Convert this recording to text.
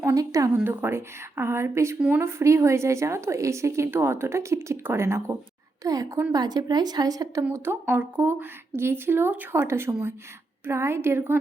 অনেকটা আনন্দ করে আর বেশ মনও ফ্রি হয়ে যায় জানো তো, এসে কিন্তু অতটা খিটখিট করে না কো। তো এখন বাজে প্রায় 7:30 মতো। অর্ক গিয়েছিল 6টার সময়, প্রায় 1.5 ঘন্টা।